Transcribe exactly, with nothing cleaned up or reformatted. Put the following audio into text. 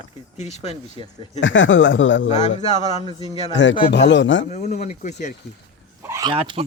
তিরিশ পয়েন্ট বেশি আছে। আল্লাহ আল্লাহ আল্লাহ। আমি যে আবার আপনি জিঙ্গা না। হ্যাঁ, খুব ভালো না? আমি অনুমানিক কইছি আর কি যে আট কেজি।